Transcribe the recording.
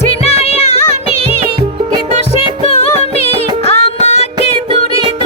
নাই আমি, কি দোষে তুমি আমাকে দূরে।